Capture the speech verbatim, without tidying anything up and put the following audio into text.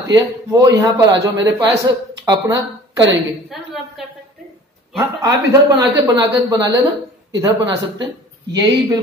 है वो यहाँ पर आ जाओ मेरे पास, अपना करेंगे। सर रब कर सकते हैं? हाँ, आप इधर बना के बना के बना लेना, इधर बना सकते हैं, यही बिल्कुल।